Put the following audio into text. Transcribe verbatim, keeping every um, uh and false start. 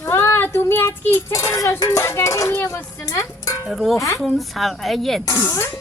ও, তুমি আজকে ইচ্ছে করে রসুন আগে আগে নিয়ে বসছো না? রসুন ছাড়াইয়ে।